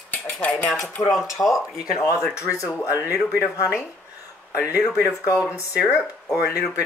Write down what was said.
Okay, now to put on top, you can either drizzle a little bit of honey, a little bit of golden syrup, or a little bit